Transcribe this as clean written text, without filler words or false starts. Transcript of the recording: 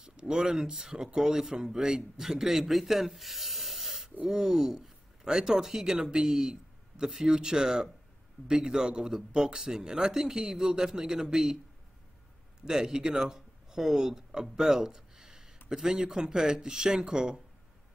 Lawrence Okolie from Great Britain. Ooh, I thought he gonna be the future big dog of the boxing, and I think he will definitely gonna be there. He gonna hold a belt. But when you compare Tishchenko